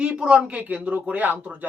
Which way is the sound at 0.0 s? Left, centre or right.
Centre.